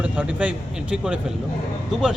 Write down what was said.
35 entry করে ফেললো, দুবার।